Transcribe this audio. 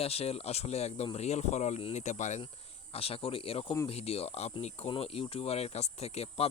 আসলে একদম real follower নিতে পারেন। আশা করি এরকম ভিডিও আপনি কোনো ইউটিউবারের কাছ থেকে পাবেন।